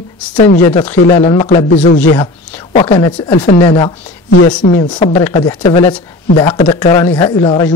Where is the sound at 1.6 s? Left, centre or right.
Left.